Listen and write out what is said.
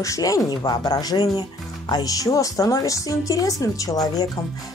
Мышление и воображение. А еще становишься интересным человеком.